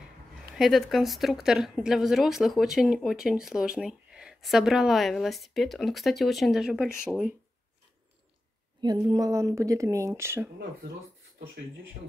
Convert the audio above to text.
Этот конструктор для взрослых очень-очень сложный. Собрала я велосипед. Он, кстати, очень даже большой. Я думала, он будет меньше. Na wzrost 160.